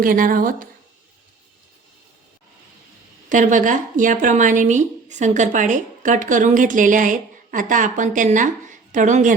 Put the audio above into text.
घेणार आहोत. तर बघा, याप्रमाणे मी शंकरपाळे कट करून घेतलेले आहेत. आता आपण त्यांना तळून घेणार.